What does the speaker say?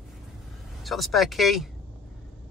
It's got the spare key.